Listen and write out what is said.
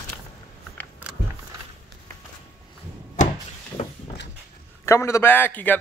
Coming to the back, you got